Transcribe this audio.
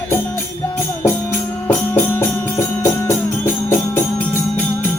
அறிந்தவனா.